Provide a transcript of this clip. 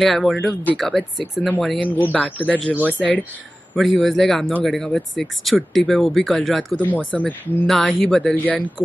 I wanted to wake up at 6 in the morning and go back to that riverside. But he was like, I'm not getting up at 6. छुट्टी पे वो भी कल रात को तो मौसम इतना ही बदल गया and